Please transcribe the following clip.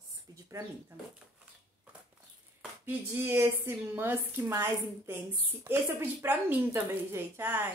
Pedi pra mim também. Pedi esse Musk Mais Intense. Esse eu pedi pra mim também, gente. Ai,